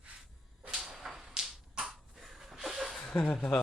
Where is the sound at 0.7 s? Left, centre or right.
Centre.